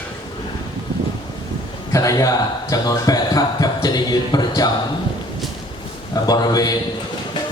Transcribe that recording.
คณะญาติจำนวน 8 ท่านครับจะได้ยืนประจำบริเวณ